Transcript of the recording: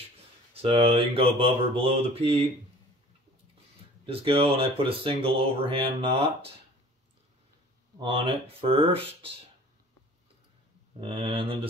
So you can go above or below the peat. Just go and I put a single overhand knot on it first, and then just